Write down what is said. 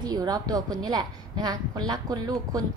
ที่อยู่รอบตัวคุณนี่แหละนะคะ คนรักคุณลูกคุณ